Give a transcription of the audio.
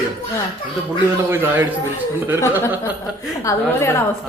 എന്നിട്ട് പുള്ളി തന്നെ പോയി ചായ അടിച്ച് തിരിച്ചുകൊണ്ട് വരും. അതുപോലെയാണ് അവസ്ഥ.